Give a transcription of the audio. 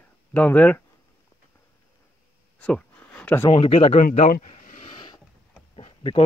Down there. So just want to get again down because.